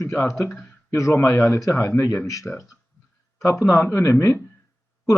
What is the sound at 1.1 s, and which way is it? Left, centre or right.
Speech, left.